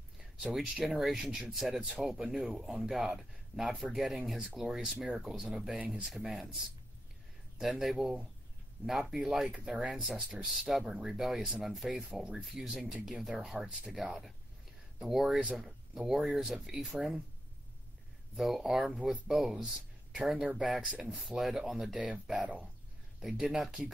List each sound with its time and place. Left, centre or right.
0.2 s speech: centre
7.5 s speech: centre
18.3 s speech: centre
21.9 s speech: centre